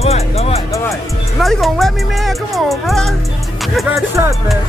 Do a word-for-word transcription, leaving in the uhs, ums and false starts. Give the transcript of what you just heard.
Давай, давай, давай. No, you gonna wet me, man? Come on, bro. You got shot, man.